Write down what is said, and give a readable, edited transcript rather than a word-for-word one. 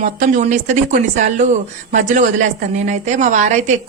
మొత్తం చూడనిస్తుంది, కొన్నిసార్లు మధ్యలో వదిలేస్తాను నేనైతే. మా వారైతే.